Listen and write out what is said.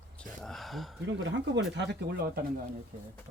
자, 이런 거를 한꺼번에 5개 올라왔다는 거 아니에요, 이렇게.